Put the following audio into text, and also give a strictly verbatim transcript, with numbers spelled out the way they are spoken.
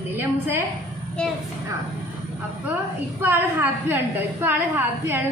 ഇല്ലേ മുസേ? ആ, അപ്പൊ ഇപ്പൊ ആള് ഹാപ്പിയാണ് കേട്ടോ. ഇപ്പൊ ആള് ഹാപ്പിയാണ്.